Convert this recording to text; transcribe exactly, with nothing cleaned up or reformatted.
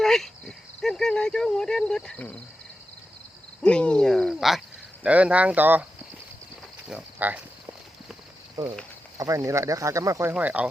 เต้นกันไรเจ้าหัวเด่นเบิด อืม นี่อ่ะไป เดินทางต่อ เนาะไป เออ เอาไปนี่ละเดี๋ยวขากลับมาค่อยห้อยเอา